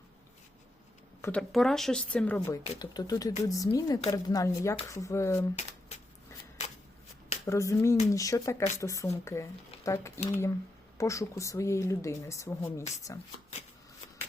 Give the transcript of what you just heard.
Пора щось з цим робити. Тобто тут ідуть зміни кардинальні, як в розумінні, що таке стосунки, так і пошуку своєї людини, свого місця.